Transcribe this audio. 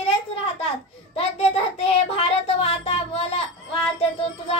राहतात. धन्य धन्य हे भारत माता, मला वाहते तो तुझा.